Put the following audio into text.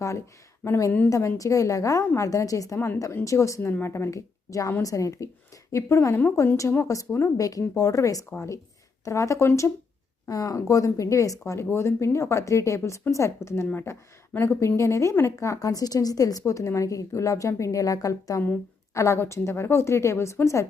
మనం ఎంత మంచిగా ఇలాగా మర్దన చేస్తామో అంత మంచిగా వస్తుందన్నమాట మనకి జామున్స్ అనేటివి. ఇప్పుడు మనము కొంచెము ఒక spoon baking powder వేసుకోవాలి. తర్వాత కొంచెం గోధుమ పిండి వేసుకోవాలి. గోధుమ పిండి ఒక 3 టేబుల్ స్పూన్ సరిపోతుంది అనమాట. మనకు పిండి అనేది మనకి కన్సిస్టెన్సీ తెలిసిపోతుంది. మనకి గులాబ్ జామ్ పిండి ఎలా కలుపుతాము అలాగ వచ్చేంత వరకు ఒక 3 టేబుల్ స్పూన్ సరిపోతుంది.